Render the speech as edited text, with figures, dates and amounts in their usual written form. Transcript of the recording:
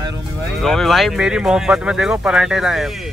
रोमी भाई मेरी मोहब्बत में देखो पराठे लाए।